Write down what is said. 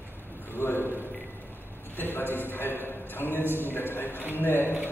그걸 이때까지 잘 작년 시즌에 잘 컸네.